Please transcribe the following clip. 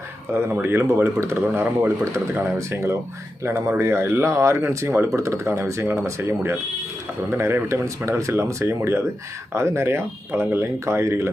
அதாவது நம்மளுடைய எலும்பை வலுப்படுத்துறதோ, நரம்பை வலுப்படுத்துறதுக்கான விஷயங்களோ, இல்லை நம்மளுடைய எல்லா ஆர்கன்ஸையும் வலுப்படுத்துறதுக்கான விஷயங்களை நம்ம செய்ய முடியாது. அது வந்து நிறைய விட்டமின்ஸ் மினரல்ஸ் இல்லாமல் செய்ய முடியாது. அது நிறையா பழங்கள்லையும் காய்கறிகள்.